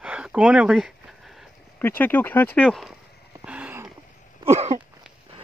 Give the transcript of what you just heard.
कौन है भाई, पीछे क्यों खींच रहे हो?